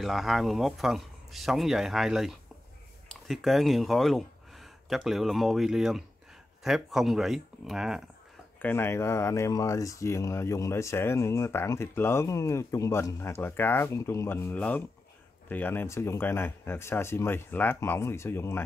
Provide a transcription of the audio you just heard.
Là 21 phân, sóng dài 2 ly, thiết kế nguyên khối luôn, chất liệu là Mobilium, thép không rỉ. Cái này là anh em dùng để xẻ những tảng thịt lớn trung bình hoặc là cá cũng trung bình lớn thì anh em sử dụng cây này. Hoặc sashimi lát mỏng thì sử dụng này.